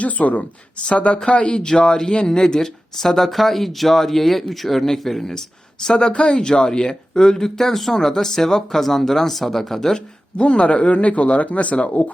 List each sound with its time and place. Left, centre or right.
0.0 s speech: left
0.9 s speech: left
1.6 s speech: left
5.8 s speech: left
7.6 s speech: centre
10.3 s speech: left